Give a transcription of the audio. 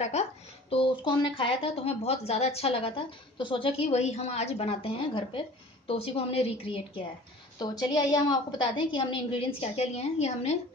का, तो उसको हमने खाया था तो हमें बहुत ज़्यादा अच्छा लगा था, तो सोचा कि वही हम आज बनाते हैं घर पे, तो उसी को हमने रिक्रिएट किया है। तो चलिए आइए हम आपको बता दें कि हमने इंग्रेडिएंट्स क्या क्या लिए हैं। ये हमने